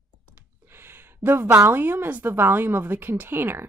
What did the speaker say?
The volume is the volume of the container.